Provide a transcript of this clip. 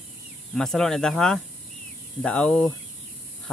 Masala on·etaha. Da·o.